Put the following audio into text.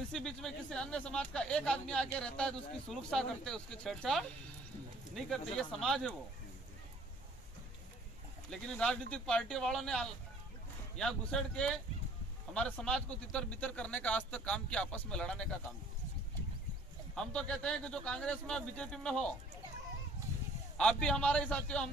इसी बीच में किसी अन्य समाज का एक आदमी आके रहता है तो उसकी सुरक्षा करते, उसकी छेड़छाड़ नहीं करते। ये समाज है वो। लेकिन इन राजनीतिक पार्टी वालों ने यहाँ घुसड़ के हमारे समाज को तितर बितर करने का आज तक काम किया, आपस में लड़ाने का काम किया। हम तो कहते हैं कि जो कांग्रेस में बीजेपी में हो, आप भी हमारे ही साथी हो। हम।